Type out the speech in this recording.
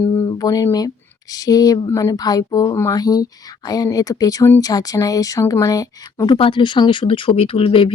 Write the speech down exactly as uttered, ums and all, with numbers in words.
বোনের মেয়ে, সে মানে ভাইপো, মাহি, আয়ান এ তো পেছন ছাড়ছে না, এর সঙ্গে মানে মোটু পাতলুর সঙ্গে শুধু ছবি তুলবে।